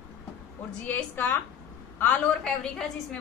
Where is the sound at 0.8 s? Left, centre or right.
Left.